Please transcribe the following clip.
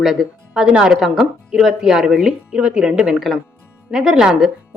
உள்ளது. 16 தங்கம், 26 வெள்ளி, 22 வெண்கலம். நெதர்லாந்து.